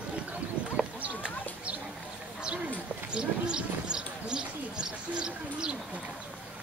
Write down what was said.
さらに、手話行事など楽しい学習時間になっています。